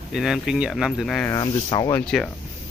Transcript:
Bên em kinh nghiệm năm thứ này là năm thứ 6 anh chị ạ.